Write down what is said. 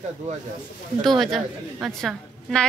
2000। 2000, আচ্ছা।